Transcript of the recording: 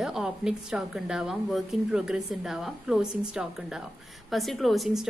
Opening stock ഉണ്ടാവാം, work in progress ഉണ്ടാവാം, closing stock ഉണ്ടാവാം. First closing stock.